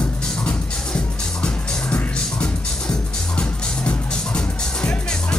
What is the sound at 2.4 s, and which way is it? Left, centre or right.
Music, left.